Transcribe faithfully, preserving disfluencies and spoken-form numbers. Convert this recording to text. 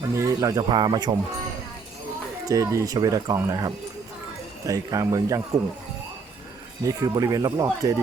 วันนี้เราจะพามาชม เจดีย์ชเวดากองนะครับ ใจกลางเมืองย่างกุ้ง นี่คือบริเวณรอบๆเจดี